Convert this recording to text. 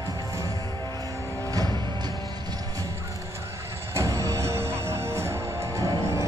(no speech)